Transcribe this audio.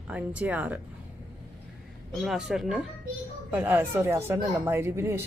5:06. നമ്മൾ അസറിന്, സോറി, അസറിനല്ല, മഗ്‌രിബിന്.